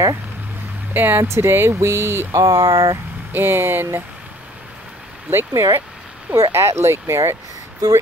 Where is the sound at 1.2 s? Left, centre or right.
Right.